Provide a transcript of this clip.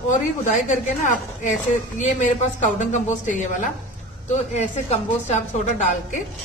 और ये खुदाई करके ना आप ऐसे, ये मेरे पास cow dung compost है ये वाला, तो ऐसे कंपोस्ट आप थोड़ा डाल के।